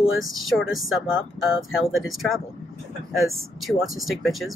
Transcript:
Coolest, shortest sum up of hell that is travel. As two autistic bitches.